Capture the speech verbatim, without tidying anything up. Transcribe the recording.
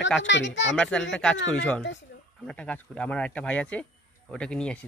কাজ করি আমরা, তাহলে একটা কাজ করি, শোন, আমরা একটা কাজ করি, আমার একটা ভাই আছে, ওটাকে নিয়ে আসি।